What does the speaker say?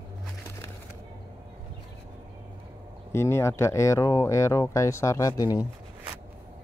Ini ada Ero Kaisar Red ini.